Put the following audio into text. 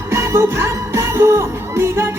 갔다고 갔다고 네가.